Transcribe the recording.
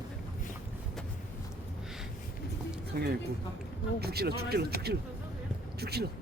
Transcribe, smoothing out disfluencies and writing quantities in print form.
성현이 쭉 찔러, 쭉 찔러, 쭉 찔러, 쭉 찔러.